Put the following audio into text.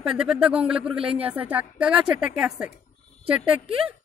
పెద్ద పెద్ద గొంగళి పురుగులు ఏం చేస్తాయి, చక్కగా చెట్టెక్కేస్తాయి. చెట్టెక్కి.